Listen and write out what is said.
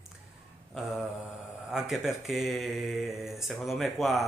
Anche perché secondo me qua